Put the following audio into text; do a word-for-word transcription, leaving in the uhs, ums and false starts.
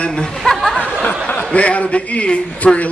They added the E for